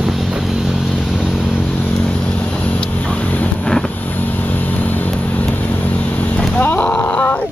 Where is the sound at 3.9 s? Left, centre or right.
Left.